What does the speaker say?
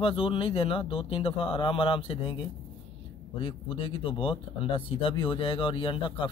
जोर नहीं देना, 2-3 दफ़ा आराम आराम से देंगे और ये कूदेगी तो बहुत, अंडा सीधा भी हो जाएगा। और ये अंडा काफ़ी।